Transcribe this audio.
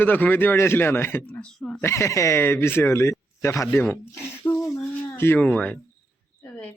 তই ঘুমেতি মাৰি আছিলা নাই? পিছে হলি এতিয়া ভাত দিয়ে মোক। কি মই?